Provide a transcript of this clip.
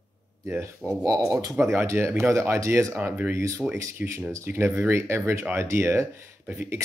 Yeah, well, I'll talk about the idea. We know that ideas aren't very useful. Execution is. You can have a very average idea, but if you